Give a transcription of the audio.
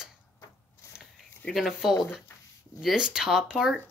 You're going to fold this top part.